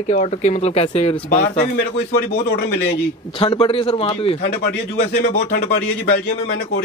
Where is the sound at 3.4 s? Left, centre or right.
Left.